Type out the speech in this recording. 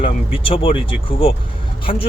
미쳐버리지. 그거 한 줄.